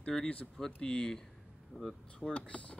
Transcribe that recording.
30s to put the Torx.